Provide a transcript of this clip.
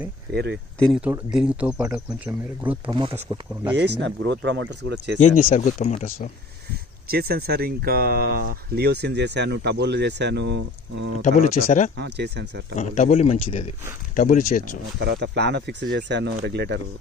పేరు. దీనితో పాటు కొంచెం మీరు గ్రోత్ ప్రమోటర్స్ కొట్టుకుని ఉండాల్సిందే. చేసిన గ్రోత్ ప్రమోటర్స్ కూడా చేశాను. ఏం చేశారు గ్రోత్ ప్రమోటర్స్? చేశాను సార్, ఇంకా లియోసిన్ చేశాను, టబోలు చేశాను. టబోలి చేశారా? చేశాను సార్, టబోలి. టబోలి మంచిది, అది టబోలి చేయొచ్చు. తర్వాత ప్లానోఫిక్స్ చేశాను, రెగ్యులేటర్.